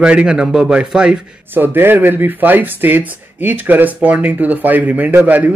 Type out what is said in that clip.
Dividing a number by 5, so there will be 5 states, each corresponding to the 5 remainder values.